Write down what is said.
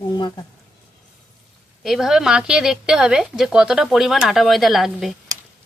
মুগ মাখা। এইভাবে মাখিয়ে দেখতে হবে যে কতটা পরিমাণ আটা ময়দা লাগবে।